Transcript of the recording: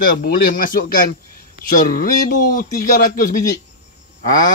Boleh masukkan 1300 biji.